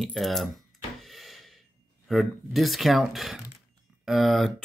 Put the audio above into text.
Her discount.